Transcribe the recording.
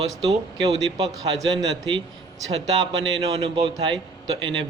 વસ્તુ કે ઉદ્દીપક હાજર નથી છતાં આપણને એનો અનુભવ થાય તો એને.